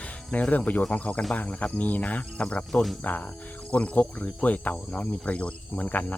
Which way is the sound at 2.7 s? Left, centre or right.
Centre.